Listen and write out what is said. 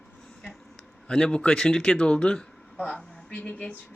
Anne, bu kaçıncı kedi oldu? Vallahi bini geçmiş.